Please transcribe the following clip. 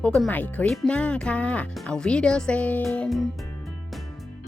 พบกันใหม่คลิปหน้าค่ะ Auf Wiedersehen.